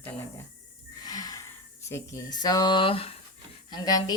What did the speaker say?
Talaga. Sige. So, hanggang dito.